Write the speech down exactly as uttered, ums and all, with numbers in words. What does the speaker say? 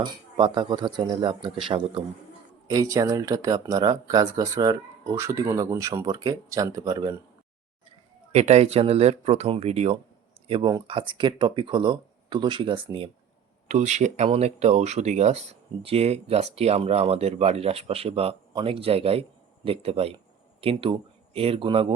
পাতা কথা চ্যানেলে আপনাকে স্বাগতম। এই চ্যানেলটাতে আপনারা গাছগাছড়ার ঔষধি গুণাগুণ সম্পর্কে জানতে পারবেন। এটা এই চ্যানেলের প্রথম ভিডিও এবং আজকের টপিক হলো তুলসী গাছ নিয়ে। তুলসী এমন একটা ঔষধি গাছ যে গাছটি আমরা আমাদের বাড়ির আশপাশে বা অনেক জায়গায় দেখতে পাই, কিন্তু এর গুণাগুণ।